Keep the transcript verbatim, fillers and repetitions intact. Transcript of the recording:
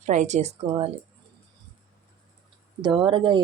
Fry చేసుకోవాలి. దోరగా.